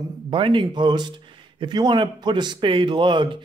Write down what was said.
Binding post, if you want to put a spade lug,